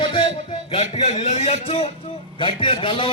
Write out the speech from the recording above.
గట్టిగా నిలదీయచ్చు, గట్టిగా గల్ల.